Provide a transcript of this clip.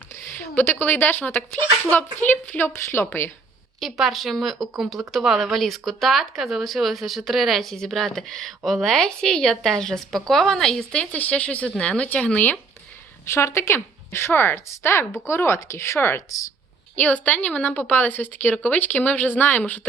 Бо ти коли йдеш, воно так фліп-флоп, фліп-флоп шльопає. І першою ми укомплектували валізку татка. Залишилося ще три речі зібрати Олесі. Я теж вже спакована. І Юстинці ще щось одне. Ну тягни. Шортики? Shorts, так, бо короткі, shorts. І останніми нам попались ось такі рукавички. Ми вже знаємо, що